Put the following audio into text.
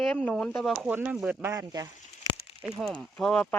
มโนน แต่ว่าคนนั่นเบิดบ้านจ้ะ ไปห่ม เพราะว่า